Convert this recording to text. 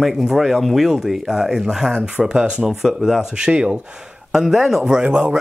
Make them very unwieldy in the hand for a person on foot without a shield. And they're not very well